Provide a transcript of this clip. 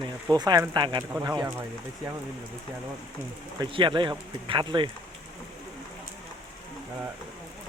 เนี่ยโปรไฟล์มันต่างกันคนเฮา เสียข่อยนี่ไปเสียคนอื่นก็ไปเสียรถ ไปเครียดเลยครับไปคัดเลย แล้ว